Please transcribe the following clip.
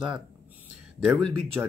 That. There will be judgment.